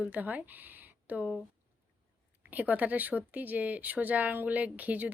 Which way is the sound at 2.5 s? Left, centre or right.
Right.